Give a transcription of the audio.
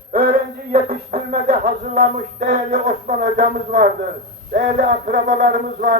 Öğrenci yetiştirmede hazırlamış değerli Osman hocamız vardır. Değerli akrabalarımız vardır.